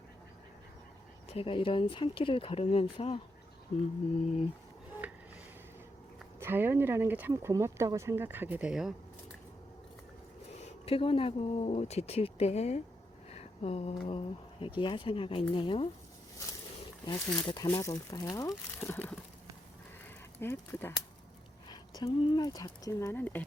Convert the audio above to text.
제가 이런 산길을 걸으면서 자연이라는 게 참 고맙다고 생각하게 돼요. 피곤하고 지칠 때 여기 야생화가 있네요. 야생화도 담아볼까요? 예쁘다. 정말 작지만은.